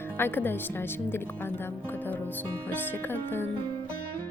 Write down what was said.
Arkadaşlar, şimdilik benden bu kadar olsun. Hoşçakalın.